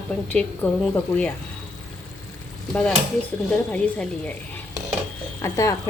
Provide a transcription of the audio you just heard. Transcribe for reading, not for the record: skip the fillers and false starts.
आपण चेक करून बघूया. बघा, किती सुंदर भाजी झाली आहे. आता आपण.